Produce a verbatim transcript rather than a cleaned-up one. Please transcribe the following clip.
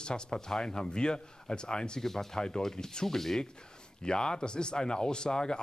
Bundestagsparteien haben wir als einzige Partei deutlich zugelegt. Ja, das ist eine Aussage.